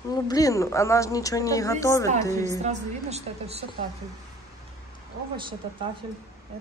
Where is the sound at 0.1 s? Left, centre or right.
Centre.